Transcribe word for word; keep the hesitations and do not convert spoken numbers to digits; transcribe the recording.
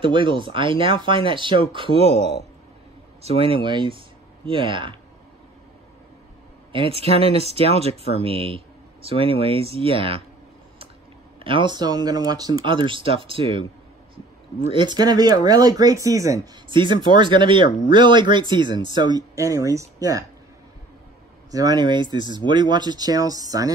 The Wiggles. I now find that show cool. So anyways, yeah. And it's kinda nostalgic for me. So anyways, yeah. Also, I'm gonna watch some other stuff too. It's gonna be a really great season. Season four is gonna be a really great season. So anyways, yeah. So anyways, this is Woody Watches Channel signing.